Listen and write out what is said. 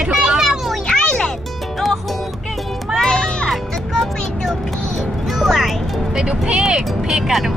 ไปสมุย Island โอ้โหเก่งมาก แล้วก็ไปดูพี่ด้วย ไปดู pig pig อะดู